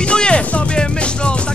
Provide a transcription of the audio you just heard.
Sobie myślą.